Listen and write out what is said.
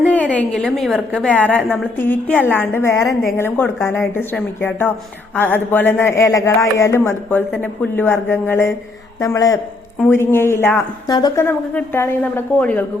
നേരെങ്കിലും ഇവർക്ക് വേറെ നമ്മൾ തീറ്റ അല്ലാണ്ട് വേറെ എന്തെങ്കിലും കൊടുക്കാനായിട്ട് ശ്രമിക്കുക കേട്ടോ. അതുപോലെ തന്നെ ഇലകളായാലും അതുപോലെ തന്നെ പുല്ലുവർഗ്ഗങ്ങൾ, നമ്മൾ മുരിങ്ങയില, അതൊക്കെ നമുക്ക് കിട്ടുകയാണെങ്കിൽ നമ്മുടെ കോഴികൾക്ക്.